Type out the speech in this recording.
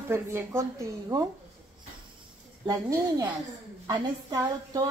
Súper bien contigo. Las niñas han estado todas.